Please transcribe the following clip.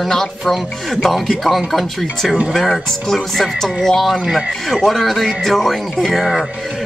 Not from Donkey Kong Country 2. They're exclusive to 1. What are they doing here?